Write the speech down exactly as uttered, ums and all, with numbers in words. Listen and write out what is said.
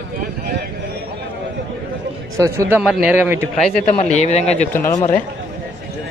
So చూద్దాం మరి నేరుగా వీటి ప్రైస్ అయితే మళ్ళీ ఏ విధంగా చెప్తున్నారు మరి.